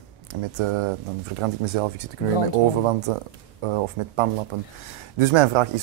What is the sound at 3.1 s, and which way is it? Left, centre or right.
Speech, right.